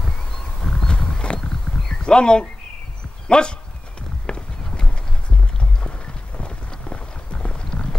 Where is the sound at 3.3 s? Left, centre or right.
Centre.